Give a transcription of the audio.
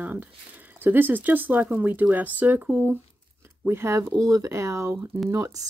So this is just like when we do our circle, we have all of our knots.